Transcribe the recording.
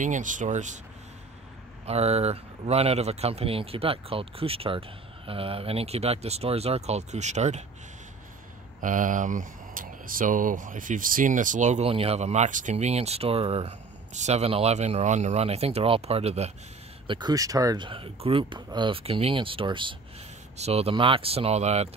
Convenience stores are run out of a company in Quebec called Couche-Tard. And in Quebec, the stores are called Couche-Tard. So if you've seen this logo and you have a Mac's convenience store or 7-Eleven or On the Run, I think they're all part of the Couche-Tard group of convenience stores. So the Mac's and all that.